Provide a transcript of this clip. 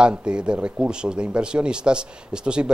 De recursos de inversionistas, estos